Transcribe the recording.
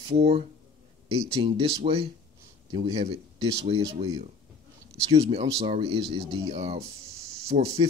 418 this way. Then we have it this way as well. Excuse me, I'm sorry. It is the 450.